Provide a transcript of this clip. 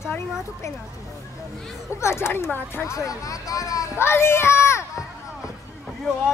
ჯარიმაა თუ პენალტი? უკვე ჯარიმაა თან ჩვენი. გოლია!